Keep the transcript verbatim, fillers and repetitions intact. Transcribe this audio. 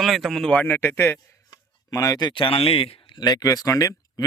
ఇంతకుముందు వాడినట్టయితే మనం అయితే ఛానల్ని లైక్ వేసుకోండి.